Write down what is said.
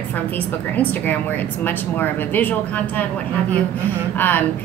From Facebook or Instagram, where it's much more of a visual content, what have you.